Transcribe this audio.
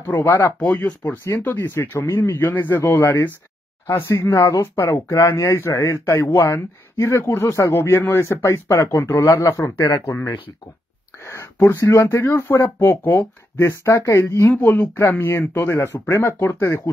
Aprobar apoyos por 118 mil millones de dólares asignados para Ucrania, Israel, Taiwán y recursos al gobierno de ese país para controlar la frontera con México. Por si lo anterior fuera poco, destaca el involucramiento de la Suprema Corte de